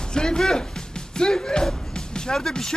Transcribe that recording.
Seyfi! Seyfi! İçeride bir şey.